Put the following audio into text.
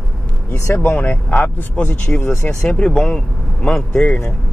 Isso é bom, né? Hábitos positivos, assim, é sempre bom manter, né?